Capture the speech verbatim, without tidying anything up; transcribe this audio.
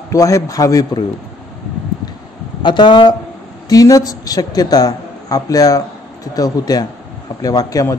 तो आहे भावे प्रयोग. आता तीनच शक्यता आपल्या तिथं होत्या आपल्या वाक्यामध्ये.